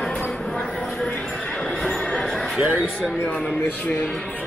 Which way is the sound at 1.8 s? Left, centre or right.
Centre.